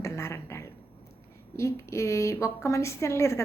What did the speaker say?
ఉంటున్నారంట వాళ్ళు. ఈ ఒక్క మనిషి తినలేదు కదా.